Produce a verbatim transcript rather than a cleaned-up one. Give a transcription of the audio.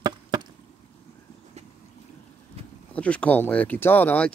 I just can't work it out.